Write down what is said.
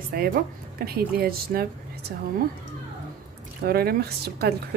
صعيبة. كنحيد ليها الجناب حتى هما، ضروري ما خص تبقى.